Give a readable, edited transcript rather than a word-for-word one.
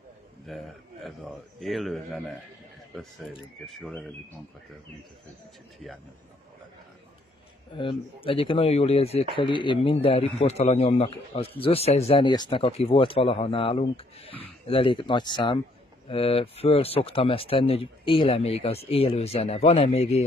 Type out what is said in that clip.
De ez az élő zene, és összejövünk és jól érezzük magunkat, ez mint egy kicsit hiányozna a palettának. Egyébként nagyon jól érzékeli, én minden riportalanyomnak, az összes zenésznek, aki volt valaha nálunk, ez elég nagy szám, föl szoktam ezt tenni, hogy éle még az élő zene, van-e még